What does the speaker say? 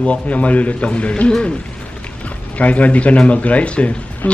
Wok na malulutong, girl. Kahit nga di ka na mag-rice eh.